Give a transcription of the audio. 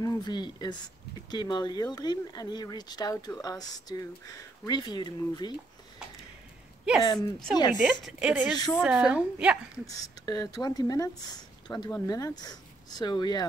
Movie is Kemal Yildirim, and he reached out to us to review the movie. Yes, so we did. It is a short film. Yeah. It's 20 minutes, 21 minutes. So yeah.